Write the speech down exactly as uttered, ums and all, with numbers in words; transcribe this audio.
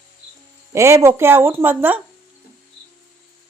ए बोक्या, उठ मधनं.